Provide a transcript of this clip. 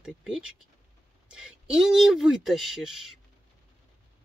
Этой печки и не вытащишь.